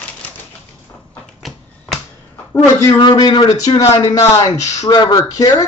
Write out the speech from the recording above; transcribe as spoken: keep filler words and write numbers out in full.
Rookie Ruby number to two ninety-nine, Trevor Carrick.